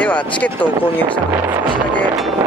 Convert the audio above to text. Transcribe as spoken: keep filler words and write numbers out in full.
ではチケットを購入したので少しだけ。